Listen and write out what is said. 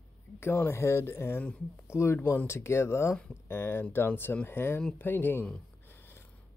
Gone ahead and glued one together and done some hand painting.